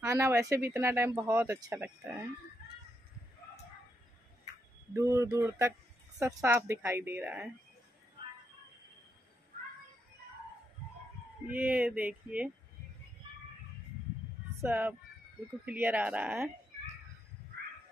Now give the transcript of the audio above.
आना वैसे भी इतना टाइम बहुत अच्छा लगता है। दूर दूर तक सब साफ दिखाई दे रहा है। ये देखिए सब बिल्कुल क्लियर आ रहा है।